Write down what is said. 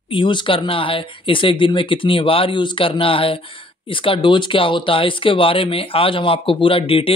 Use करना है, इसे एक दिन में कितनी बार यूज़ करना है, इसका डोज क्या होता है, इसके बारे में आज हम आपको पूरा डिटेल।